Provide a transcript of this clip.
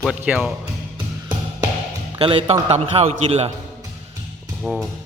ปวดเขียว ก็เลยต้องตำข้าวกินเหรอ โอ้โห